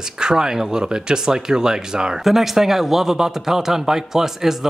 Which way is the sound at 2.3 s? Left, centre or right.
Centre.